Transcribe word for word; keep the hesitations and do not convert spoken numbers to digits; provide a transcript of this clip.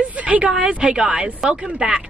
Hey guys, hey guys, welcome back.